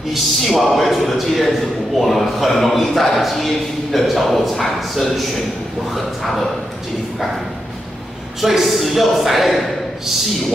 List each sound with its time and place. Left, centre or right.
0.1 s a man's voice: centre
8.4 s a man's voice: centre